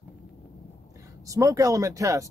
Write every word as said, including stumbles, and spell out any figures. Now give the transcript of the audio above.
Smoke element test.